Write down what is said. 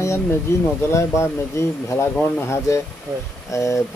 ইয়াত মেজি নজ্বলায় বা মেজি ভেলাঘৰ নাসাজে।